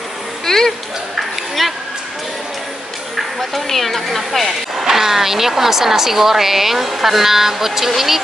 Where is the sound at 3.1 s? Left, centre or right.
Centre.